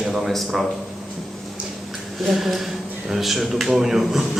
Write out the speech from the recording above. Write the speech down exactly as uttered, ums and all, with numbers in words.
Даної справи. Дякую. Ще доповню.